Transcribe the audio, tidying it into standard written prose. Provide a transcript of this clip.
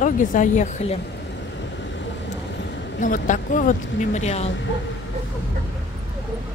Дороге заехали на вот такой вот мемориал.